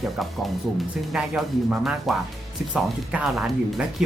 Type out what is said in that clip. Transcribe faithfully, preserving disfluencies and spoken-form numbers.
กี่ยวกับกล่องสุ่ม ซึ่งได้ยอดวิวมามากกว่า สิบสองจุดเก้า ล้านวิว และ